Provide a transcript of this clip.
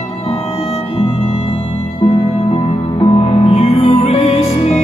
You raise me.